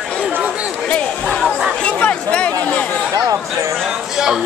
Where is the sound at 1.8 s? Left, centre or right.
Left.